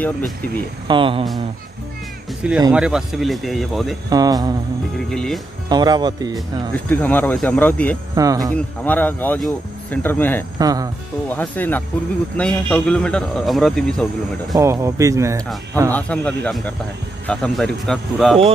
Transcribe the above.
और बेचती भी है। हाँ हाँ हाँ। इसीलिए हमारे पास से भी लेते हैं ये पौधे। हाँ हाँ हाँ। बिक्री के लिए। अमरावती है। हाँ। डिस्ट्रिक्ट हमारा वैसे अमरावती है, हाँ, लेकिन हमारा गांव जो सेंटर में है, हाँ हाँ, तो वहाँ से नागपुर भी उतना ही है 100 किलोमीटर और अमरावती भी 100 किलोमीटर। ओहो, बीच में है। हाँ, हम आसाम का भी काम करता है, आसाम तारीख का पूरा। और।